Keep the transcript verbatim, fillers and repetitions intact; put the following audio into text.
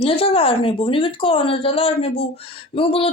Незалежний був, ні від кого незалежний був. Йому було.